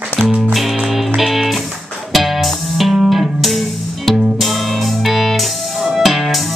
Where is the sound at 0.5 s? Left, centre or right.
Centre.